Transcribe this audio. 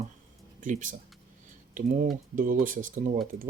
кліпса. Тому довелося сканувати два.